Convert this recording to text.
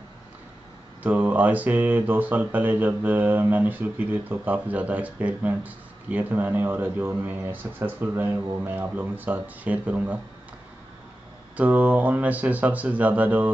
तो आज से 2 साल पहले जब मैंने शुरू की थी तो काफ़ी ज़्यादा एक्सपेरिमेंट्स किए थे मैंने, और जो उनमें सक्सेसफुल रहे वो मैं आप लोगों के साथ शेयर करूँगा। तो उनमें से सबसे ज़्यादा जो